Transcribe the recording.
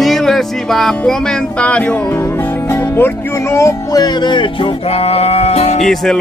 Ni reciba comentarios, porque uno puede chocar. Y se lo